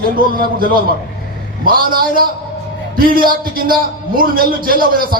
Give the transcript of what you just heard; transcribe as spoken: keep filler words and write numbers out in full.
ఎన్ని రోజులు నాకు తెలియదు మాకు. మా నాయన పీడీ యాక్ట్ కింద మూడు నెలలు జైల్లో పోయిన.